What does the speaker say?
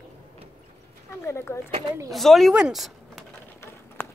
I'm gonna go to Lily. Zoli wins.